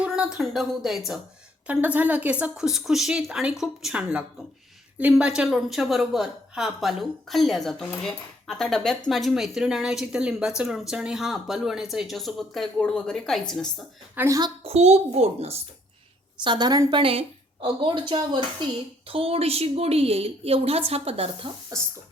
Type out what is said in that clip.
पूर्ण थंड होऊ द्यायचं. थंड झालं की असं खुसखुशीत आणि खूप छान लागतो. लिंबाच्या लोणच्याबरोबर हा अपालू खाल्ला जातो. म्हणजे आता डब्यात माझी मैत्रीण आणायची तर लिंबाचं लोणचं आणि हा अपालू आणायचा, याच्यासोबत काय गोड वगैरे काहीच नसतं. आणि हा खूप गोड नसतो. साधारणपणे अगोडच्या वरती थोडीशी गोडी येईल एवढाच हा पदार्थ असतो.